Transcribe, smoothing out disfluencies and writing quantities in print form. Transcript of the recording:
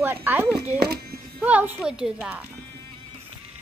What I would do. Who else would do that?